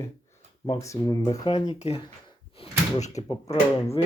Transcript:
Максимум механіки. Трошки поправимо.